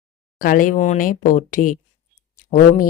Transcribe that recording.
களைவோனே போற்றி. ஓம்.